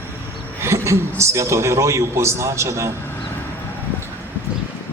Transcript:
Свято героїв позначене.